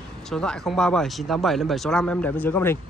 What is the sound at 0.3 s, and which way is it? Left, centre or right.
Speech, centre.